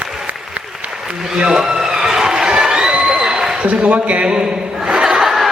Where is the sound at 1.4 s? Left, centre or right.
Centre.